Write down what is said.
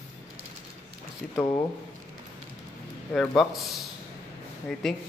Tapos ito, airbox, I think.